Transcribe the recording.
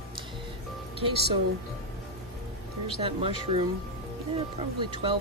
Okay, so there's that mushroom. Yeah, probably 12